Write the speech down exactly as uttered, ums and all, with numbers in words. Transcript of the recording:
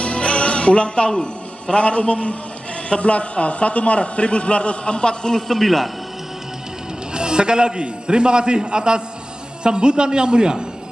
Ulang tahun Serangan Umum sebelas, uh, satu Maret seribu sembilan ratus empat puluh sembilan. Sekali lagi, terima kasih atas sambutan yang meriah.